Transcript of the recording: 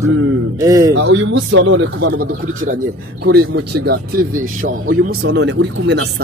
Uyu munsi wa none, ku bantu badukurikiranye kuri Mukiga TV Show, uyu munsi wa none uri kumwe na.